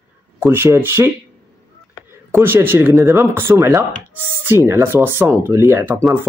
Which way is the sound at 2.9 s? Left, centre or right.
Right.